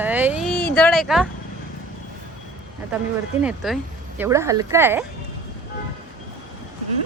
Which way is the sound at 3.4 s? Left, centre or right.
Centre.